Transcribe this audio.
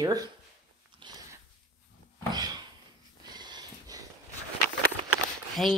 Here. Hey.